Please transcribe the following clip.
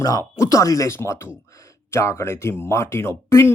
હમણાં ઉતારી લઈશ માથું. ચાકડેથી માટીનો પિંડ.